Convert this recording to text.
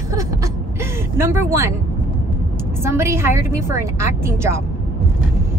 Number one, somebody hired me for an acting job.